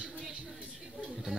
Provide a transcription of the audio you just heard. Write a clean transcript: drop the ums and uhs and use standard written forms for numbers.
Это